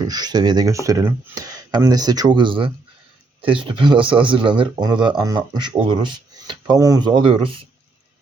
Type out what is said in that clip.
Şu seviyede gösterelim. Hem de size çok hızlı test tüpü nasıl hazırlanır onu da anlatmış oluruz. Pamuğumuzu alıyoruz.